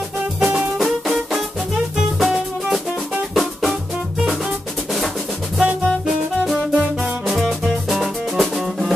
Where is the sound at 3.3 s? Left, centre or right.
Centre.